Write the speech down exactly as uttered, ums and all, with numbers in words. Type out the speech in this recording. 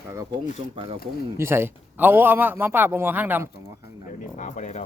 ปลากระพงทรงปลากระพง อยู่ใส่เอาโอ้เอามามาป้าบเอามาห้างดำ ปลาหมอข้าง เดี๋ยวนี้ปลาไปได้ดอก.